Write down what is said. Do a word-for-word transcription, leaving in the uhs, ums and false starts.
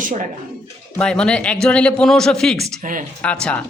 টাকা। ভাই, মানে এক জোড়া নিলে পনেরোশো ফিক্সড? হ্যাঁ। আচ্ছা।